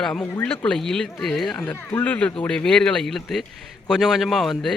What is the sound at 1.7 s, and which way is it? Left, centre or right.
Speech, left.